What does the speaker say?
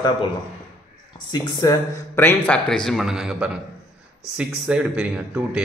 போடலாம். 6ஐ prime factorisation பண்ணுங்க. இங்கே பாருங்கள், 6ஐ இப்படி பிரிங்க, 2.